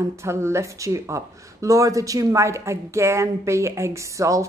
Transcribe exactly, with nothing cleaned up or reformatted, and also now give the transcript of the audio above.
And to lift you up. Lord, that you might again be exalted.